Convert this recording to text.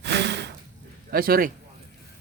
Ay, sorry.